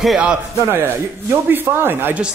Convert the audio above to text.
Okay, no, yeah, you'll be fine.